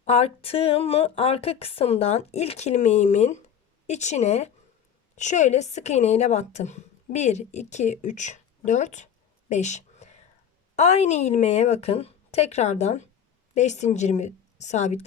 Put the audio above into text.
Tığımı arka kısımdan ilk ilmeğimin içine şöyle sık iğne ile battım. 1, 2, 3, 4, 5. Aynı ilmeğe bakın. Tekrardan 5 zincirimi sabitledim.